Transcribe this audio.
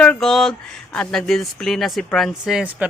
Gold at nagdi-display na si Francis. Pero